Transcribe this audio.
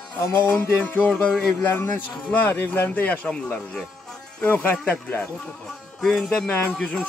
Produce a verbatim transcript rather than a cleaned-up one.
Amma onu deyim ki, orada evlərindən çıxıblar, evlərində yaşamırlar. Ön xəttədirlər. Bu gün də mənim gücüm.